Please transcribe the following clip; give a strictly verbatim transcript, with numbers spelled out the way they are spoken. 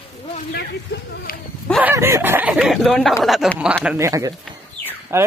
लोंडा बोला तो मारने आ गया। अरे।